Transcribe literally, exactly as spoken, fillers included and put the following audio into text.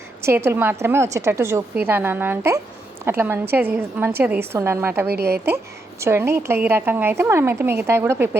చేతులు మాత్రమే వచ్చేటట్టు చూపిరా నాన్న అంటే అట్లా మంచిగా మంచిగా తీస్తుండ అనమాట వీడియో అయితే. చూడండి, ఇట్లా ఈ రకంగా అయితే మనమైతే మిగతాయి కూడా ప్రిపేర్.